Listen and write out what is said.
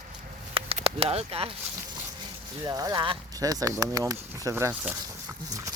Lolka. Lola. Przestań, bo on ją przewraca.